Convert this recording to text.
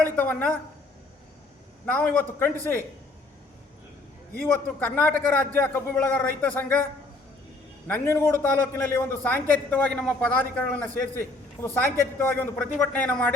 ಆಡಳಿತವನ್ನು ನಾವು ಇವತ್ತು ಖಂಡಿಸಿ, ಇವತ್ತು ಕರ್ನಾಟಕ ರಾಜ್ಯ ಕಬ್ಬು ಬೆಳೆಗಾರ ರೈತ ಸಂಘ ನಂಜನಗೂಡು ತಾಲೂಕಿನಲ್ಲಿ ಒಂದು ಸಾಂಕೇತಿಕವಾಗಿ ನಮ್ಮ ಪದಾಧಿಕಾರಿಗಳನ್ನು ಸೇರಿಸಿ ಒಂದು ಸಾಂಕೇತಿಕವಾಗಿ ಒಂದು ಪ್ರತಿಭಟನೆಯನ್ನು ಮಾಡಿ.